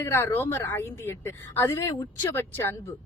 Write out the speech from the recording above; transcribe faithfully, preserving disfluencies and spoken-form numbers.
ரோமர் ஐந்து எட்டு. அதுவே உச்சபட்ச அன்பு.